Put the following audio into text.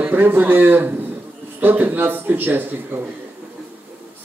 Прибыли 115 участников.